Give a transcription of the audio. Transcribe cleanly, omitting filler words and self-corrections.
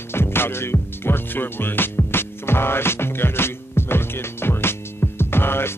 How to work for me. I've got to make it work. I've